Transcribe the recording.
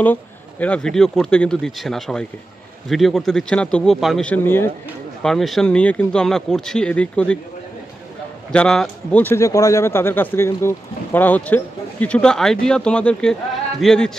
হলো, এরা ভিডিও করতে কিন্তু দিচ্ছে না, সবাইকে ভিডিও করতে দিচ্ছে না, তবুও পারমিশন নিয়ে কিন্তু আমরা করছি। এদিক ওদিক যারা বলছে যে করা যাবে তাদের কাছ থেকে কিন্তু করা হচ্ছে। কিছুটা আইডিয়া তোমাদেরকে দিয়ে দিচ্ছি।